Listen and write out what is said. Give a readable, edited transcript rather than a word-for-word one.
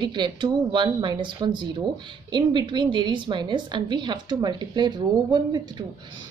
Clear, 2, 1, minus 1, 0. In between there is minus and we have to multiply row 1 with 2.